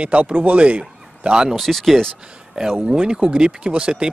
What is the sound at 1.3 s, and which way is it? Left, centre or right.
Speech, centre.